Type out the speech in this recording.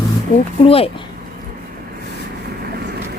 โอ้ กล้วย